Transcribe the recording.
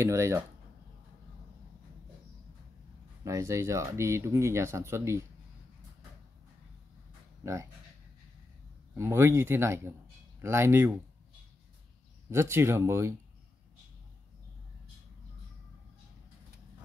Vào đây rồi. Này, dây dở đi đúng như nhà sản xuất đi. Đây, mới như thế này, like new, rất chi là mới.